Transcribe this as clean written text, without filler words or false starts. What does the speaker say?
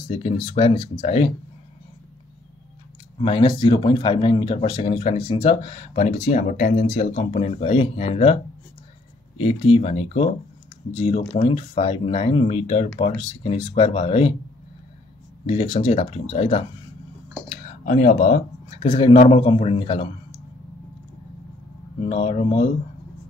Second square निस्किन्छ है। -0.59 meter per second square निस्किन्छ। भनेपछि हाम्रो ट्यान्जेन्सियल कम्पोनेन्टको है, यहाँनिर एटी भनेको 0.59 meter per second square भयो है। डिरेक्सन चाहिँ यतापट्टि हुन्छ है त। अनि अब त्यसै गरी नर्मल कम्पोनेन्ट निकालौँ। नर्मल।